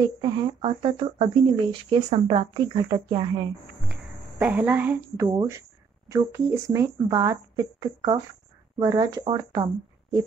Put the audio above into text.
देखते हैं अतत्व अभिनिवेश के संप्राप्ति घटक क्या हैं। पहला है दोष, जो कि इसमें वात, पित्त, कफ व रज और तम, ये।